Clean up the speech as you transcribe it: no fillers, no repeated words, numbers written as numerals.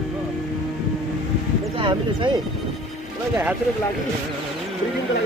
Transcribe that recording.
यो चाहिँ हामीले चाहिँ तपाईँको ह्याचरीको लागि, ब्रिडिङको लागि।